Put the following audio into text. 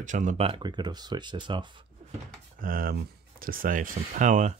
On the back, we could have switched this off to save some power.